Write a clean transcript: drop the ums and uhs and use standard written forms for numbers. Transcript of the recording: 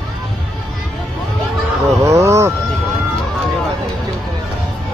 ओहो।